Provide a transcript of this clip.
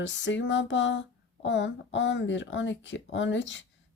Sigma bağı 10, 11, 12, 13.